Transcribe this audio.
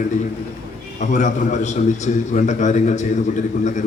വേണ്ടി അഹോരാത്രം പരിശ്രമിച്ച് വേണ്ട കാര്യങ്ങൾ ചെയ്തുകൊണ്ടിരിക്കുന്ന.